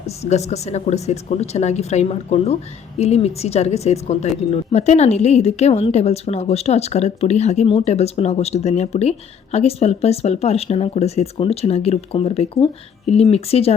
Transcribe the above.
ಗಸಗಸೆನ ಕೂಡ ಸೇರಿಸ್ಕೊಂಡು ಚೆನ್ನಾಗಿ ಫ್ರೈ ಮಾಡಿಕೊಂಡು ಇಲ್ಲಿ ಮಿಕ್ಸಿ ಜಾರ್ಗೆ ಸೇರಿಸ್ಕೊತಾ ಇದ್ದೀನಿ ನೋಡಿ. ಮತ್ತು ನಾನಿಲ್ಲಿ ಇದಕ್ಕೆ 1 ಟೇಬಲ್ ಸ್ಪೂನ್ ಆಗೋಷ್ಟು ಅಚ್ಕರದ ಪುಡಿ, ಹಾಗೆ 3 ಟೇಬಲ್ ಸ್ಪೂನ್ ಆಗೋಷ್ಟು ಧನಿಯಾ ಪುಡಿ, ಹಾಗೆ ಸ್ವಲ್ಪ ಸ್ವಲ್ಪ ಅರಿಶಿನ ಕೂಡ ಸೇರಿಸ್ಕೊಂಡು ಚೆನ್ನಾಗಿ ರುಬ್ಕೊಂಬರ್ಬೇಕು. ಇಲ್ಲಿ ಮಿಕ್ಸಿ ಜಾರ್.